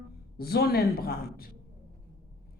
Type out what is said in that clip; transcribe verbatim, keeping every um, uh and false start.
Sonnenbrand.